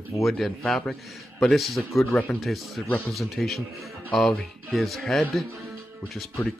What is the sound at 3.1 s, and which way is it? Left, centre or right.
Speech, centre.